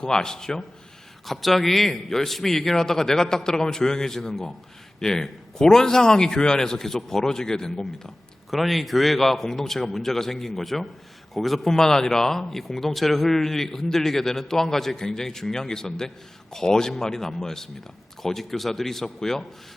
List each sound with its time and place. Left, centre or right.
0.0 s speech: centre
1.2 s speech: centre
8.4 s speech: centre